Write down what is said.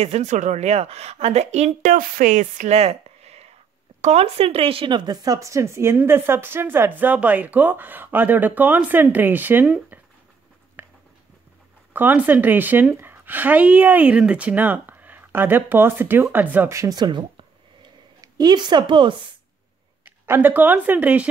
சொல்கிறோம் இல்லையா, அந்த இன்டர்ஃபேஸில் concentration of the substance, எந்த சப்ஸ்டன்ஸ் அட்சார்ப் ஆயிருக்கோ அதோட கான்சன்ட்ரேஷன் ஹையாக இருந்துச்சுன்னா அதை பாசிட்டிவ் அட்சார்ப்ஷன் சொல்லுவோம். If suppose அந்த கான்சன்ட்ரேஷன்